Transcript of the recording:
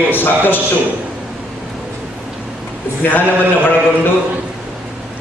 ಸಾಕಷ್ಟು ಜ್ಞಾನವನ್ನು ಒಳಗೊಂಡು.